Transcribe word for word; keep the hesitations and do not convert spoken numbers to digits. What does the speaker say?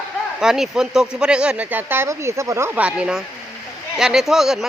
ตอนนี้ฝนตกสิบ่ได้เอิ้นอาจารย์ตายมาพี่ซะบ่เนาะบาดนี้เนาะ อาจารย์ได้โทรเอิ้นมา